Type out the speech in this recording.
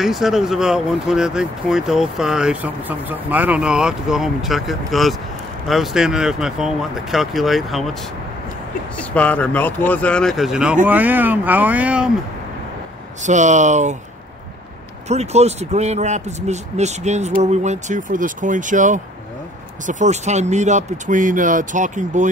He said it was about 120, I think 0.05, something, something, something. I don't know. I'll have to go home and check it because I was standing there with my phone wanting to calculate how much spot or melt was on it because you know who I am, how I am. So, pretty close to Grand Rapids, Michigan is where we went to for this coin show. Yeah. It's the first time meetup between Talking Bullion.